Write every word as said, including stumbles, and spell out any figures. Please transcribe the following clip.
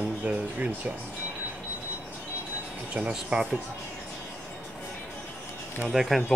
的运转，转到十八度，然后再看风。